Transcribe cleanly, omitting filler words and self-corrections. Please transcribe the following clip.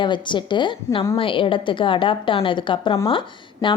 வச்சுட்டு நம்ம இடத்துக்கு அடாப்ட் ஆனதுக்கப்புறமா.